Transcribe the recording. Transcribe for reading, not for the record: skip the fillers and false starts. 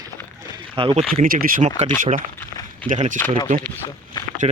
আর উপর থেকে নিচের দৃশ্য, মক্কার দৃশ্যটা দেখানোর চেষ্টা করি একটু। সেটা।